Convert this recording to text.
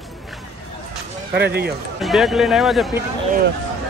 ઘરે જઈએ. બેગ લઈને આવ્યા છે.